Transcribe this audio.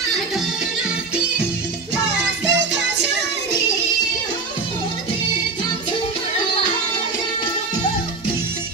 (no speech)